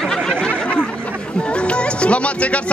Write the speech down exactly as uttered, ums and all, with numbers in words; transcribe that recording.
ल म चेकर।